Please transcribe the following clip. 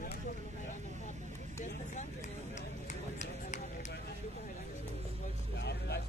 Der ist krank.